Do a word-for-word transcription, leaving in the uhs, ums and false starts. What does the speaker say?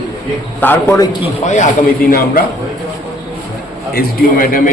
তারপরে কি হয় আগামী দিনে আমরা এসডিও ম্যাডামের।